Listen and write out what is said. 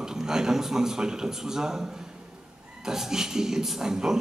Leider muss man das heute dazu sagen, dass ich dir jetzt ein Lolli